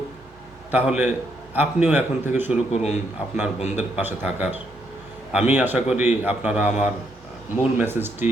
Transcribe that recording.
তাহলে আপনিও এখন থেকে শুরু করুন আপনার বোনদের পাশে থাকার। আমি আশা করি আপনারা আমার মূল মেসেজটি।